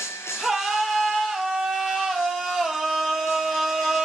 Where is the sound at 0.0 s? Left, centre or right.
Left.